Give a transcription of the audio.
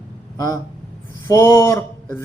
For.